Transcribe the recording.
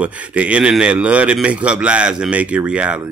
The internet love to make up lies and make it reality.